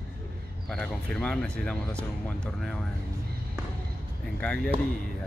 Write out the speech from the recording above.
Para confirmar necesitamos hacer un buen torneo en Cagliari y